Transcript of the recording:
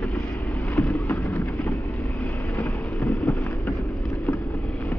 (no speech)